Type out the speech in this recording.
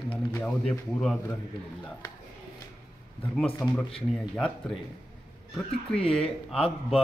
ನನಗೆ ಯಾವುದೇ ಪೂರ್ವಾಗ್ರಹಗಳಿಲ್ಲ. ಧರ್ಮ ಸಂರಕ್ಷಣೆಯ ಯಾತ್ರೆ ಪ್ರತಿಕ್ರಿಯೆ.